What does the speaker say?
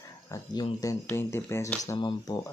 At yung 10, 20 pesos naman po.